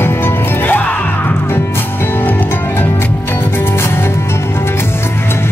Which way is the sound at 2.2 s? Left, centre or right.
Left.